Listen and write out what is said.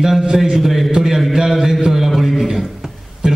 Y su trayectoria vital dentro de la política. Pero